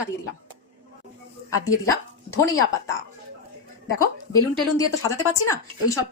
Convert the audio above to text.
দিয়ে দিলাম, আর দিয়ে দিলাম ধনিয়া পাতা। দেখো বেলুন টেলুন দিয়ে তো সাজাতে পারছি না, এইসব।